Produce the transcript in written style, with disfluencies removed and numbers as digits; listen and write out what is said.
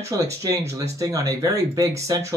Exchange listing on a very big central